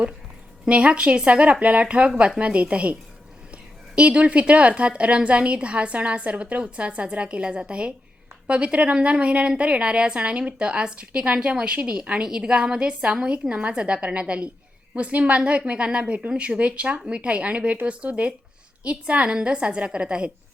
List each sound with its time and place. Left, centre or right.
0.7 s a woman's voice: right